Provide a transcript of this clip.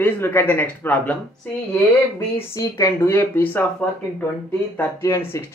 Please look at the next problem. See, A, B, C can do a piece of work in 20, 30 and 60.